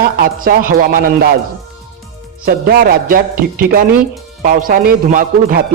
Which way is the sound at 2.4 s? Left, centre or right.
Right.